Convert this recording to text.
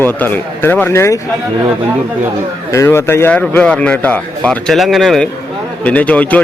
പോത്താണ്. എത്ര പറഞ്ഞേ? 75,000 റുപ്യ പറഞ്ഞു കേട്ടാ. പറച്ചിൽ അങ്ങനെയാണ്. പിന്നെ ചോദിച്ചു.